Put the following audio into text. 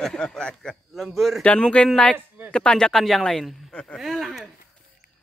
Lembur. Dan mungkin naik ke tanjakan yang lain.